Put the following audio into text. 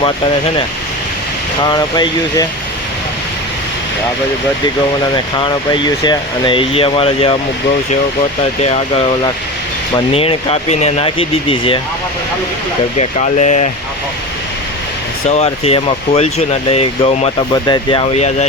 માતાને છે ને ખાણ અપાઈ ગયું છે. આ બાજુ બધી ગૌ માતાને ખાણ અપાઈ ગયું છે અને એ જે અમારા જે અમુક ગૌ સેવકો હતા તે આગળ ઓલા નીણ કાપીને નાખી દીધી છે, કેમ કે કાલે સવારથી એમાં ખોલશું ને એટલે એ ગૌ માતા બધા ત્યાં આવ્યા જાય.